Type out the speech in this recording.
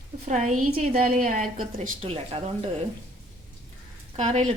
Fry ചെയ്താൽ ആർക്കും അത്ര ഇഷ്ടമില്ല കേട്ടോ. അതുകൊണ്ട് കറിയിൽ.